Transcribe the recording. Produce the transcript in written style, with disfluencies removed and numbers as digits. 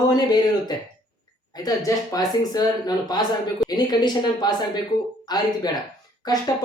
ಬೇರೆ ಇರುತ್ತೆ, ಆಯ್ತಾ? Just passing sir, ನಾನು ಪಾಸ್ ಆಗಬೇಕು, ಎನಿ ಕಂಡೀಷನ್ ನಾನು ಪಾಸ್ ಆಗಬೇಕು, ಆ ರೀತಿ ಬೇಡ. ಕಷ್ಟ.